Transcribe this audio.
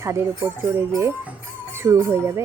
ছাদের উপর চড়ে যেয়ে শুরু হয়ে যাবে।